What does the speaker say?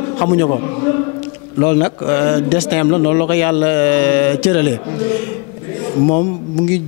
Xamuñu ko. Loolu nag destin la, noonu la ko Yàlla cëralee. Moom mu ngi.